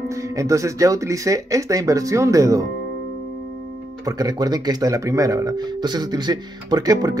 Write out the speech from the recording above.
Entonces ya utilicé esta inversión de do. Porque recuerden que esta es la primera, ¿verdad? Entonces utilicé, ¿por qué? Porque